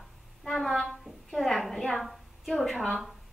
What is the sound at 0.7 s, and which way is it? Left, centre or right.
A woman's voice, centre.